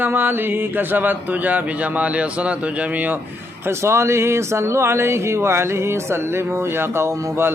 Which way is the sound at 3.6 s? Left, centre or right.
Right.